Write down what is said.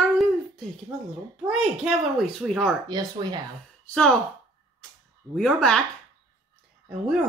We've taken a little break, haven't we, sweetheart? Yes, we have. So, we are back, and we are